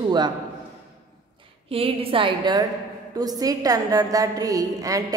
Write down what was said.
हुआ। He decided to sit under the tree and